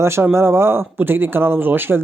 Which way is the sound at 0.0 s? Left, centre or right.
Right.